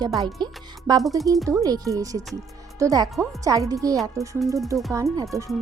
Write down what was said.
বাইকে বাবুকে কিন্তু রেখে এসেছি। তো দেখো চারিদিকে এত সুন্দর দোকান, এত সুন্দর।